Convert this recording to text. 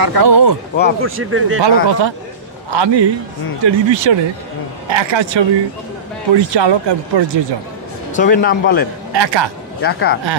ও ভালো কথা, আমি টেলিভিশনে একা ছবি পরিচালক এবং প্রযোজক। ছবির নাম বলেন। একা। একা? হ্যাঁ।